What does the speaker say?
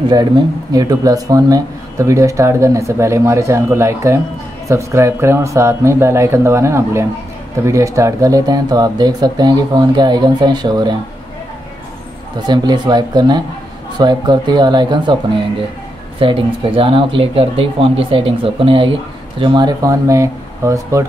Redmi A2 Plus phone में। तो video start करने से पहले हमारे चैनल को लाइक करें, सब्सक्राइब करें और साथ में बेल आइकन दबाना ना भूलें। तो वीडियो स्टार्ट कर लेते हैं। तो आप देख सकते हैं कि फ़ोन के आइकन्स हैं शो हो रहे हैं। तो सिंपली स्वाइप करना है, स्वाइप करते ही all icons open हो जाएंगे। सेटिंग्स पे जाना और क्लिक करते ही फ़ोन की सेटिंग्स ओपन हो जाएगी। तो जो हमारे फ़ोन में हॉटस्पॉट।